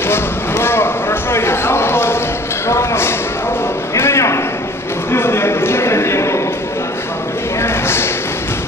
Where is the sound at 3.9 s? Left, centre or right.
Left.